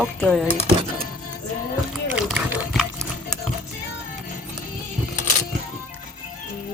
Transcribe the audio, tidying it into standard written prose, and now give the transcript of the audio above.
섞여요, 이거는. 왜 헬기가 있어?